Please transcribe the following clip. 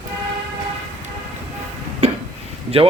जेव्हा.